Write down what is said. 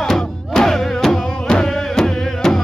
(no speech)